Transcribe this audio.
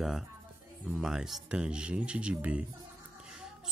A mais tangente de B.